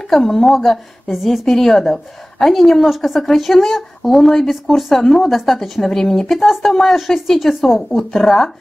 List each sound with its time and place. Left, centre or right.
0.1 s a woman's voice: centre
1.1 s a woman's voice: centre